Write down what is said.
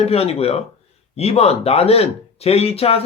표현이고요. 2번 나는 제2차